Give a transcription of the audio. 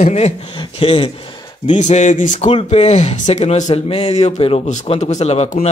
Que dice, disculpe, sé que no es el medio, pero pues ¿cuánto cuesta la vacuna?